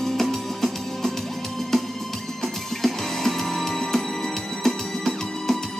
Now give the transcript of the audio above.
(no speech)